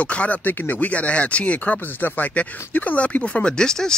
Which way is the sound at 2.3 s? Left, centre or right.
Left.